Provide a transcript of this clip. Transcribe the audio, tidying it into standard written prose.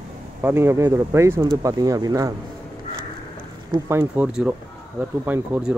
பார்த்தீங்க அப்படின்னா இதோட ப்ரைஸ் வந்து பார்த்தீங்க அப்படின்னா 2.40, அதாவது 2.40.